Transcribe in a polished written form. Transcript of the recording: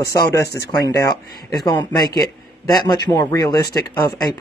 The sawdust is cleaned out. It's going to make it that much more realistic of a